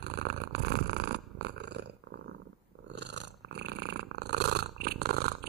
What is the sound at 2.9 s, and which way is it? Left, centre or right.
Purr, right.